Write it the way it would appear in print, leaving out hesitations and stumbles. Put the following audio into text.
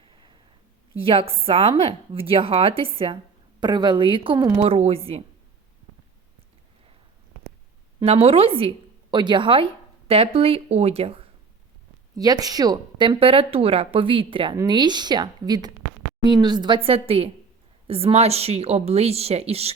Як саме вдягатися при великому морозі? На морозі одягай теплий одяг. Якщо температура повітря нижча від мінус 20, змащуй обличчя і